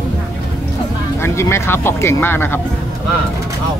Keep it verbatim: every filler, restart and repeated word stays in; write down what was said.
อันจริงแม่ค้าปอกเก่งมากนะครับ เอา